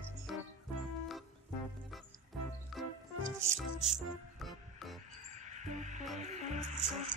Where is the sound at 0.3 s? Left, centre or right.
Centre.